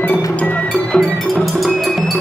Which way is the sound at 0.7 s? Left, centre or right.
Centre.